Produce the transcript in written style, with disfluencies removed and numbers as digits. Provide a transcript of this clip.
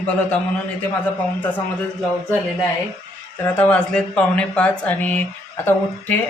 Simple होता म्हणून इथे माझा पाऊण तासामध्येच ब्लाऊज झालेला आहे. तर आता वाजलेत 4:45 आणि आता उठते.